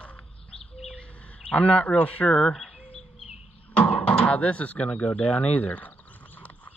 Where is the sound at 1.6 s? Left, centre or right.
Left.